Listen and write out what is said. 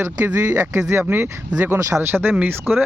KG 1 KG আপনি যে কোনো সারের সাথে মিক্স করে।